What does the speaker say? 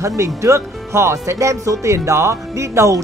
Thân mình trước, họ sẽ đem số tiền đó đi đầu.